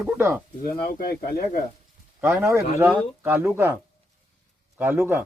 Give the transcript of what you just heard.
कुठं? तुझं नाव काय, काल्या का? काय नाव आहे तुझा? कालू का? कालू का?